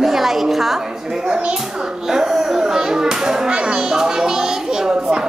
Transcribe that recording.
มีอะไรอีกคะ ใช่ไหมครับ นี่หอย อันนี้ที่